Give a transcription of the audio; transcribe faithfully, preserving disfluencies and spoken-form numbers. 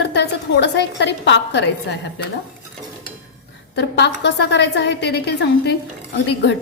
तर त्याचा थोडासा एक तरी पाक करायचा आहे आपल्याला. तर पाक कसा करायचा आहे ते देखील सांगते. अगदी घट्ट.